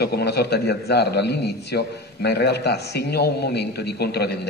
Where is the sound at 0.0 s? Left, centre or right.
Left.